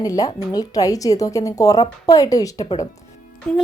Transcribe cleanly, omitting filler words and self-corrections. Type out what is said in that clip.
നിങ്ങൾ ട്രൈ ചെയ്ത് നോക്കിയാൽ നിങ്ങൾക്ക് ഉറപ്പായിട്ടും ഇഷ്ടപ്പെടും. നിങ്ങൾ.